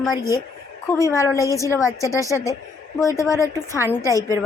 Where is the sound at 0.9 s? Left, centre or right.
Centre.